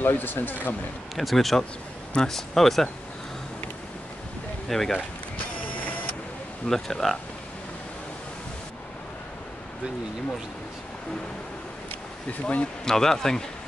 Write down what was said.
Loads of sense to come here. Getting some good shots. Nice. Oh, it's there. Here we go. Look at that. Now that thing.